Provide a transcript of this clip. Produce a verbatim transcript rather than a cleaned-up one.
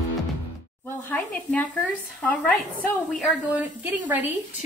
Well, hi, knickknackers. All right, so we are going getting ready to